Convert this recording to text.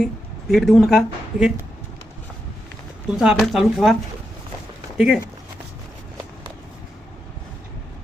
भेट देऊ नका. ठीक आहे, तुमचा अभ्यास चालू ठेवा. ठीक आहे.